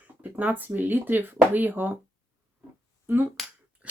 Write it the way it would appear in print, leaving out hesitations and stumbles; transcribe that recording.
15 мл, ви його, ну,